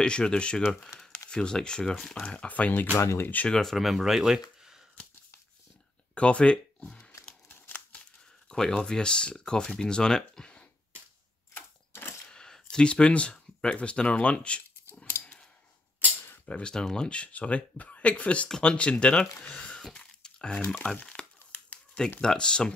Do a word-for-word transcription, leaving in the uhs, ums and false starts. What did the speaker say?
Pretty sure there's sugar. Feels like sugar. A finely granulated sugar, if I remember rightly. Coffee. Quite obvious, coffee beans on it. Three spoons, breakfast, dinner and lunch. Breakfast, dinner and lunch, sorry. Breakfast, lunch and dinner. Um, I think that's something.